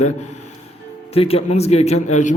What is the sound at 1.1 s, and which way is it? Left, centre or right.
A man's voice, left.